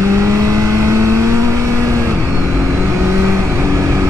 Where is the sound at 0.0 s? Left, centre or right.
Right.